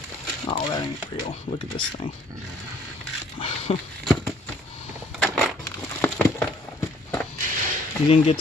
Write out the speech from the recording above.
Oh, that ain't real. Look at this thing. You didn't get